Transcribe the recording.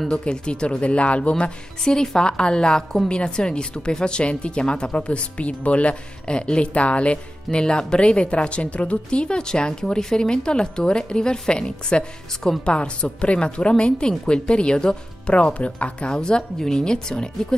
Che è il titolo dell'album, si rifà alla combinazione di stupefacenti chiamata proprio speedball letale. Nella breve traccia introduttiva c'è anche un riferimento all'attore River Phoenix, scomparso prematuramente in quel periodo proprio a causa di un'iniezione di questo.